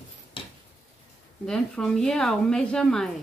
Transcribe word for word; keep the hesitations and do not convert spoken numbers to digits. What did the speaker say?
Then from here I'll measure my